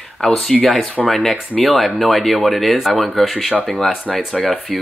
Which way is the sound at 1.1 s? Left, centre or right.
Centre.